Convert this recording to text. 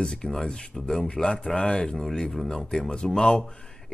Que nós estudamos lá atrás no livro Não Temas o Mal.